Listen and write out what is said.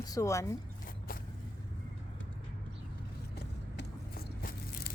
สวน